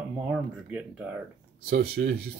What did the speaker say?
My arms are getting tired. So she's.